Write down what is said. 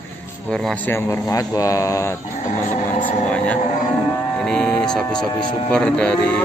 Informasi yang bermanfaat buat teman-teman semuanya. Ini sapi-sapi super dari